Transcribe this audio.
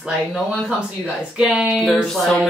Like, no one comes to you guys' games. There's so